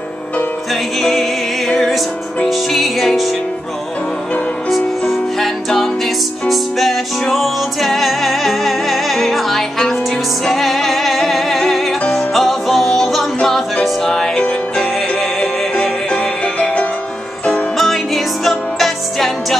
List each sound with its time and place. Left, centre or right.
2.4 s music: centre
4.6 s music: centre
15.4 s music: centre
17.7 s music: centre